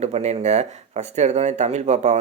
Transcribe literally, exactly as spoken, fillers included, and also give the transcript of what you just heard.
பண்ணிடுங்க. ஃபஸ்ட்டு எடுத்தோடனே தமிழ் பாப்பா.